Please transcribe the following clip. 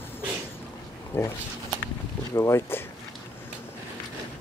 Yeah, leave a like.